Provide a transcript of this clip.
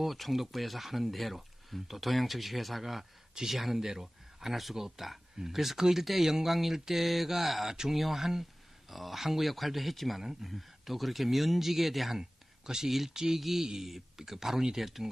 총독부에서 하는 대로 또 동양척식 회사가 지시하는 대로 안 할 수가 없다. 그래서 그 일대 영광 일대가 중요한 항구 역할도 했지만은 또 그렇게 면직에 대한 것이 일찍이 발언이 되었던.